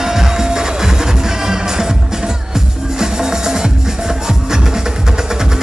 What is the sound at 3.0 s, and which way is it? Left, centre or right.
Music, centre.